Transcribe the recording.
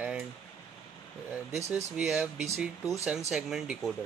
And this is we have BC2 7 segment decoder.